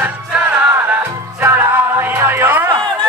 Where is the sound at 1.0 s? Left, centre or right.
Right.